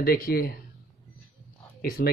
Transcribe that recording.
देखिए इसमें।